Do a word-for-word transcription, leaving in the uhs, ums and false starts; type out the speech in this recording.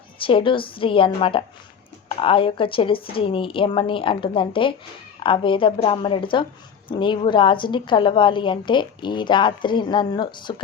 చెడు స్త్రీ అన్నమాట. ఆ యొక్క చెడు స్త్రీని ఏమని అంటుందంటే ఆ వేద బ్రాహ్మణుడితో, నీవు రాజుని కలవాలి అంటే ఈ రాత్రి నన్ను సుఖ.